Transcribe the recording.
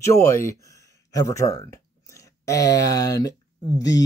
Joy have returned. And the